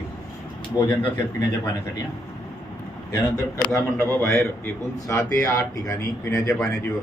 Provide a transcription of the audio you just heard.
भोजन कक्षात पिण्याच्या पाण्यासाठी. हां, त्यानंतर कथा मंडपाबाहेर एकूण 7 ते 8 ठिकाणी पिण्याच्या पाण्याची व्यवस्था.